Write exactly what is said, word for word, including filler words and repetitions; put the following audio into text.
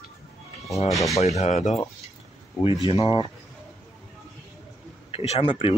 وهذا بيض هذا huit دينار. كاين شحال من prix.